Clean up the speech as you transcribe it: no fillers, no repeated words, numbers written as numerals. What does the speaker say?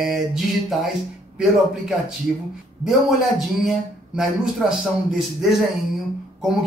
digitais pelo aplicativo. Dê uma olhadinha na ilustração desse desenho, como